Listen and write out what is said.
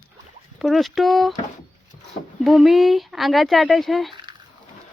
પૃષ્ઠુ, ભૂમિ આંગળા ચાટે છે.